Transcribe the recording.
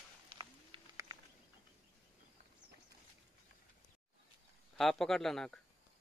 हा पकडला नाग.